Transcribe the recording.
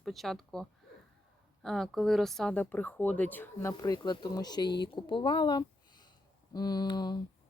Спочатку, коли розсада приходить, наприклад, тому що я її купувала.